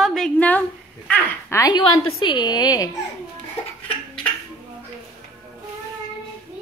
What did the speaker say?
Big now. Ah, you want to see?